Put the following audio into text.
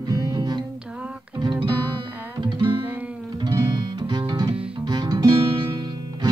And talking about everything.